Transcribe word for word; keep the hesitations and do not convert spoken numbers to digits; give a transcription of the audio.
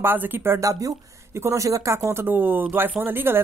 Base aqui perto da Bill. E quando eu chego com a conta do, do iPhone ali, galera,